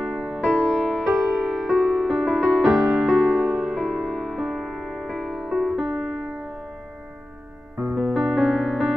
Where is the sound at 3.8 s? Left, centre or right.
Centre.